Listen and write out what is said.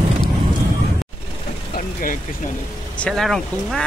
Chel·a rongkonga.